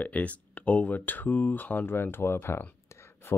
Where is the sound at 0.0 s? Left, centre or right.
Centre.